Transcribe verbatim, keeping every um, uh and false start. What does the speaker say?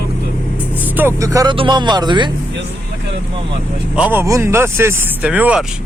Yoktu. Stoklu kara duman vardı bir. Yazılımda kara duman vardı. Başka. Ama bunda ses sistemi var.